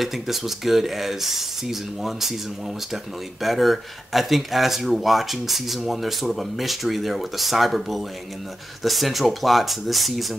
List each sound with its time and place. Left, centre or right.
0.0 s speech: centre
3.4 s speech: centre